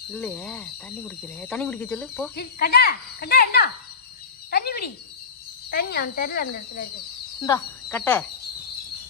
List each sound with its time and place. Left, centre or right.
0.1 s speech: centre
2.3 s speech: left
7.4 s speech: centre